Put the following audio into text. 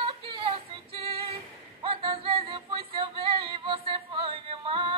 Que eu senti. Quantas vezes eu fui seu bem e você foi meu mal.